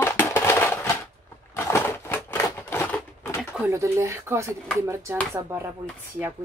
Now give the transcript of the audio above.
È quello delle cose di emergenza barra pulizia.